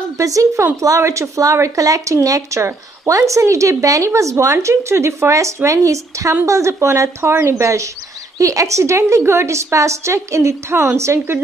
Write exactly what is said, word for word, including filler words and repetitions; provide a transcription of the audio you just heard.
Buzzing from flower to flower collecting nectar. One sunny day, Benny was wandering through the forest when he stumbled upon a thorny bush. He accidentally got his paw stuck in the thorns and could